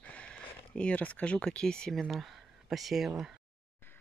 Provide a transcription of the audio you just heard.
И расскажу, какие семена посеяла.